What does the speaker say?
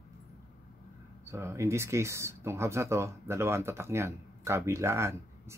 So in this case, itong hubs na to, dalawa ang tatak niyan, kabilaan.